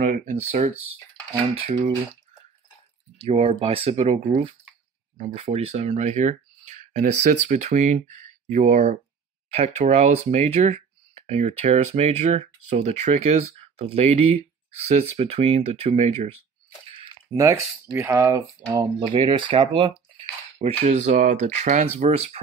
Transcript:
It inserts onto your bicipital groove, number 47 right here, and it sits between your pectoralis major and your teres major. So the trick is the lady sits between the two majors. Next, we have levator scapula, which is the transverse.